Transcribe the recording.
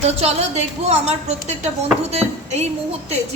তো চলো দেখবো আমার প্রত্যেকটা বন্ধুদের এই মুহূর্তে।